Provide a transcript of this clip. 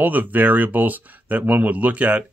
All the variables that one would look at.